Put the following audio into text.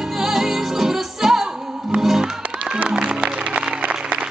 Do coração.